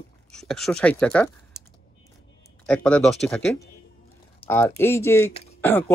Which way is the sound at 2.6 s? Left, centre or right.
Centre.